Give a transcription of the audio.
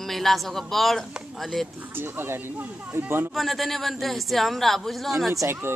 महिला सबके बड़ अलेती। अगाडि बनेतै नहि बनतै से हमरा बुझलो न छै।